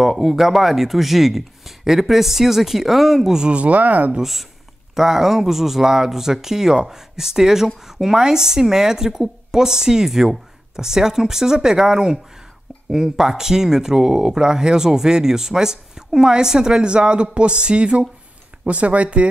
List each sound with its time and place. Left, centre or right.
0.0 s speech: centre
3.5 s speech: right
4.2 s speech: centre; by 19.2 s right